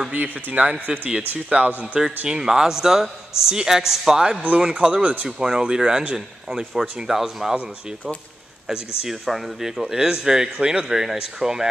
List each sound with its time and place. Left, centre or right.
0.1 s speech: right
2.2 s a man's voice: centre
4.4 s a man's voice: right; by 7.5 s centre
9.2 s a man's voice: centre